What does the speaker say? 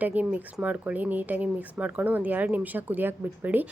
ನೀಟಾಗಿ ಮಿಕ್ಸ್ ಮಾಡ್ಕೊಳ್ಳಿ. ನೀಟಾಗಿ ಮಿಕ್ಸ್ ಮಾಡಿಕೊಂಡು ಒಂದು 2 ನಿಮಿಷ ಕುದಿಯೋಕೆ ಬಿಟ್ಬಿಡಿ.